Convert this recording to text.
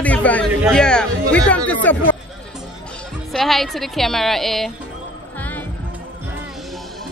Yeah, we come to support. Say hi to the camera, eh? Hi.